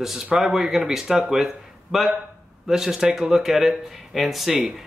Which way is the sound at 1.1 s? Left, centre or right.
Centre.